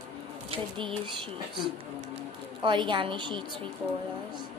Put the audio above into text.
Which are these sheets, origami sheets we call as.